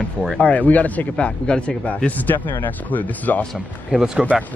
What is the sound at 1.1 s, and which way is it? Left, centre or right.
Speech, left.